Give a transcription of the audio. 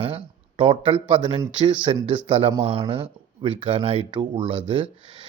Total 15 cent സ്ഥലമാണ് വിൽക്കാനായിട്ട് ഉള്ളത്.